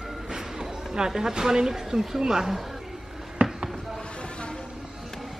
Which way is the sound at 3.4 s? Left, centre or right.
Right.